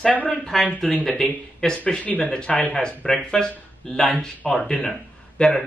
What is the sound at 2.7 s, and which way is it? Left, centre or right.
Speech, centre.